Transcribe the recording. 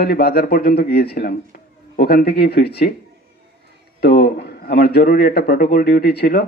বাজার পর্যন্ত গিয়েছিলাম, ওখান থেকেই ফিরছি। তো আমার জরুরি একটা প্রটোকল ডিউটি ছিল।